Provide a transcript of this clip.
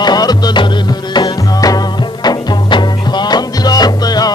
د لرې لرې نه خان دی را.